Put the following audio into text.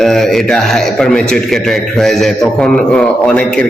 এটা hyper matured cataract হয়ে যায়। তখন অনেকের।